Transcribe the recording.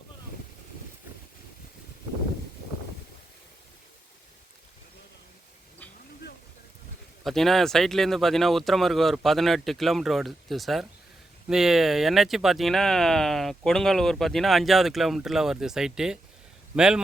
பார்த்தீங்கன்னா சைட்லேருந்து பார்த்தீங்கன்னா உத்திரமேரூருக்கு ஒரு 18 கிலோமீட்டர் வருது சார். இந்த என்ஹெச் பார்த்தீங்கன்னா கொடுங்காலூர் பார்த்தீங்கன்னா 5வது கிலோமீட்டரில் வருது சைட்டு. மேல்.